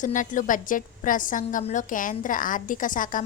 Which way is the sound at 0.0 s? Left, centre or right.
Left.